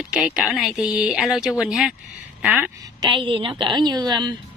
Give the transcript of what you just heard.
Cái cỡ này thì alo cho Quỳnh ha. Đó, cây thì nó cỡ như.